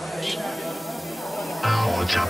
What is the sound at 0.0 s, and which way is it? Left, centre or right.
Music, centre.